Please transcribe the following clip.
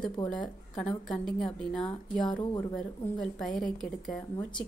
போல கனவு கண்டீங்க அப்படின்னா யாரோ ஒருவர் உங்கள் பெயரை கெடுக்க முயற்சி.